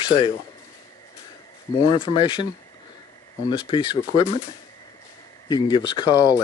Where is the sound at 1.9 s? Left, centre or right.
Left.